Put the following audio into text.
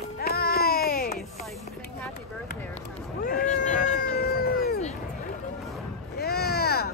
Nice. Like sing happy birthday or something. Woo! Yeah.